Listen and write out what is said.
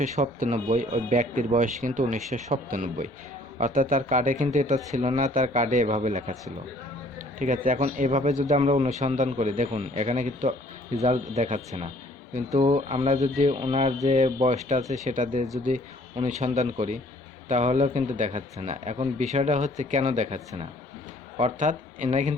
97, ওই ব্যক্তির বয়স কিন্তু 1997, অর্থাৎ তার কার্ডে কিন্তু এটা ছিল না, তার কার্ডে এভাবে লেখা ছিল, ঠিক আছে। এখন এভাবে যদি আমরা অনুসন্ধান করি, দেখুন এখানে কিন্তু রেজাল্ট দেখাচ্ছে না, কিন্তু আমরা যদি ওনার যে বয়সটা আছে সেটা দিয়ে যদি অনুসন্ধান করি তাহলেও কিন্তু দেখাচ্ছে না। এখন বিষয়টা হচ্ছে কেন দেখাচ্ছে না, অর্থাৎ এনার কিন্তু।